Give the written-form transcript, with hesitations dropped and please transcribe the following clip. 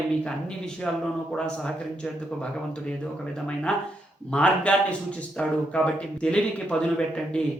మీకు అన్ని విషయాల్లోనూ కూడా సహకరించేందుకు భగవంతుడు ఏదో ఒక విధమైన మార్గాన్ని సూచిస్తాడు. కాబట్టి తెలివికి పదును పెట్టండి.